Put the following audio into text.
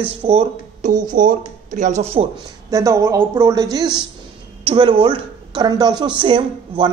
Is 4, 2, 4, 3 also 4. Then the output voltage is 12 volt, current also same 1.